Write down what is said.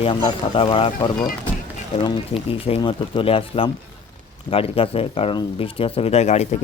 আমরা ছাতা ভাড়া করব এবং ঠিকই সেই মতো চলে আসলাম গাড়ির কাছে, কারণ বৃষ্টি হচ্ছে বিধায় গাড়ি থেকে।